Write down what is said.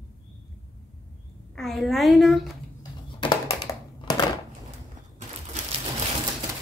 Eyeliner.